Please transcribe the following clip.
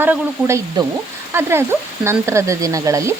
ಕೂಡ ಇದ್ದವು, ಆದರೆ ಅದು ನಂತರದ ದಿನಗಳಲ್ಲಿ.